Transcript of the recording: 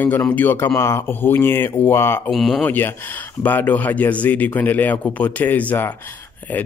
Wengi wanamjua kama Uhunye wa Umoja, bado hajazidi kuendelea kupoteza.